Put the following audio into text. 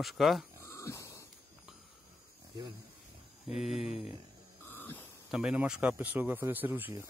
Machucar. E também não machucar a pessoa que vai fazer a cirurgia.